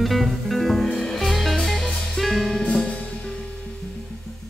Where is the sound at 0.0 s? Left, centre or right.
Centre.